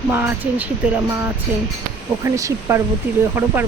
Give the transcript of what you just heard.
মা আছেন, শীতলা মা আছেন, ওখানে শিব পার্বতী, হর।